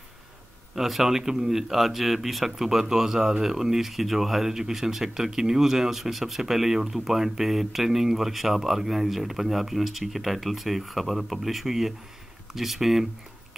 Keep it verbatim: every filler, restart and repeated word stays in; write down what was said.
अस्सलाम। आज बीस अक्टूबर दो हज़ार उन्नीस की जो higher education sector की न्यूज़ है, उसमें सबसे पहले ये उर्दू पॉइंट पे "Training workshop organized at Punjab University" के टाइटल से खबर पब्लिश हुई है, जिसमें।